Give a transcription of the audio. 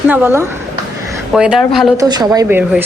না বলো, ওয়েদার ভালো তো সবাই বের হয়েছে।